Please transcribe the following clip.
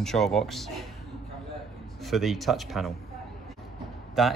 Control box for the touch panel. That